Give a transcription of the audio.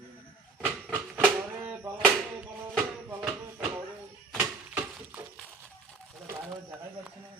পালাও রে, পালাও রে, পালাও রে, পালাও রে, পালাও রে। এটা বাইরে হওয়ার জায়গাই পাচ্ছে না।